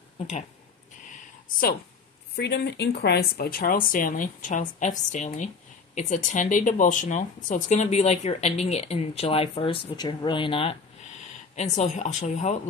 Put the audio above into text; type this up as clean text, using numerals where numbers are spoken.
Okay. So, Freedom in Christ by Charles Stanley, Charles F. Stanley. It's a 10-day devotional, so it's going to be like you're ending it in July 1st, which you're really not. And so I'll show you how it